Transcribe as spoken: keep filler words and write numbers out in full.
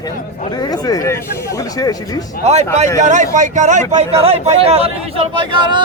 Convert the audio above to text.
হয়ে গেছে ওগুলি শেষ ইলিশ। ওই পাইকার, ওই পাইকার, ওই পাইকার, ওই পাইকার।